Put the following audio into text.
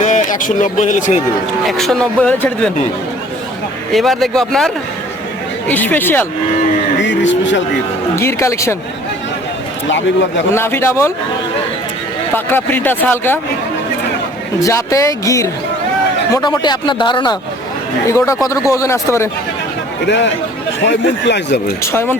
190 হলে ছেড়ে দেবো। 190 হলে ছেড়ে দিবেন। এবার দেখবো আপনার special Gir, special Gir. Gir collection. লাভিগুলো দেখো। নাভি ডাবল, পাকড়া প্রিন্ট আছে হালকা, যাতে গির। মোটামুটি আপনার ধারণা এই গরুটা কতটুকু ওজন আসতে পারে? এটা 6 মণ প্লাস যাবে। 6 মণ।